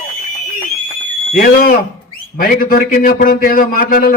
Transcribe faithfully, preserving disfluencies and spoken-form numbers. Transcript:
ఏదో మైక్ దొరికినప్పుడంతా ఏదో మాట్లాడాలి.